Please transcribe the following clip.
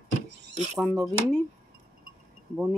Y cuando vine, Bonnie.